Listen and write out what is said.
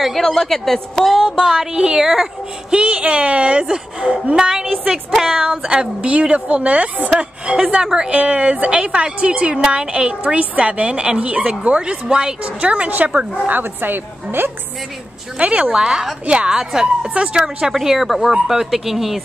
Get a look at this full body here. He is 96 pounds of beautifulness. His number is A5229837, and he is a gorgeous white German Shepherd, I would say mix? Maybe a lab. Yeah, it says German Shepherd here, but we're both thinking he's